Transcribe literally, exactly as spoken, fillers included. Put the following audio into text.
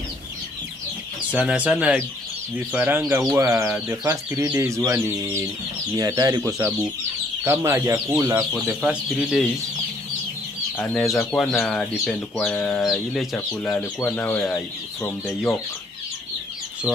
Sana sana vifaranga huwa the first three days huwa ni ni hatari, kwa sababu kama hajakula for the first three days anaweza kuwa na depend kwa ile chakula alikuwa nao ya from the yolk. So.